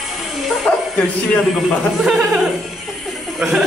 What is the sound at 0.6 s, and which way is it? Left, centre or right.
Speech, centre.